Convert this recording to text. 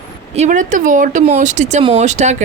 ഇവിടുത്തെ വോട്ട് മോഷ്ടിച്ച മോഷ്ടാക്കൾ.